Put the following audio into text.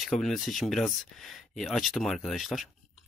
Çıkabilmesi için biraz açtım arkadaşlar.